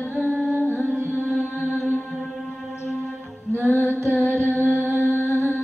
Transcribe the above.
Nataraja.